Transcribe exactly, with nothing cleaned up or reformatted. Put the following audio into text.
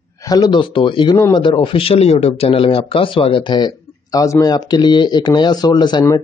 Hello दोस्तों, IGNOU mother official YouTube channel में आपका स्वागत है। आज मैं आपके लिए एक नया सोल्ड असाइनमेंट।